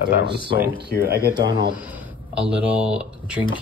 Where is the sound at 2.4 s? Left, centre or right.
Centre.